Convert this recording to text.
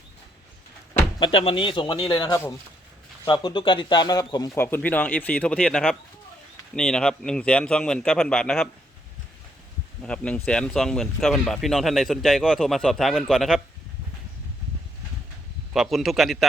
มัดจำวันนี้ส่งวันนี้เลยนะครับผม ขอบคุณทุกการติดตามนะครับผมขอบคุณพี่น้อง FC ทั่วประเทศนะครับ นี่นะครับ129,000 บาทนะครับ นะครับ129,000 บาท พี่น้องท่านใดสนใจก็โทรมาสอบถามกันก่อนนะครับ ขอบคุณทุกการติดตาม